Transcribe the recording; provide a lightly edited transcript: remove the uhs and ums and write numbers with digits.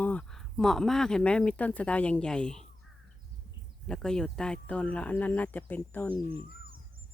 เหมาะมากเห็นไหมมีต้นสะเดาอย่างใหญ่ แล้วก็อยู่ใต้ต้นแล้วอันนั้นน่าจะเป็นต้น